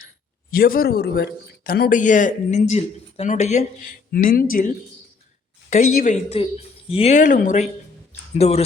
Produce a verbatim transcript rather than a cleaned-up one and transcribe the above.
எவர் ஒருவர் தன்னுடைய நெஞ்சில் தன்னுடைய நெஞ்சில் கை வைத்து ஏழு முறை இந்த ஒரு.